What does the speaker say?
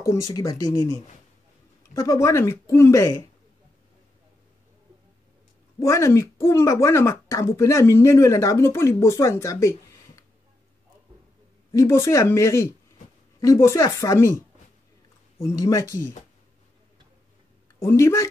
Akomi soki bandenge nini? Papa, bwana mikumbe, bwana mikumba, bwana makambo pene ya minene oyo elandaka bino, mpo liboso ya Nzambe, liboso ya mairie, liboso ya famille, ondimaki ye, ondimaki.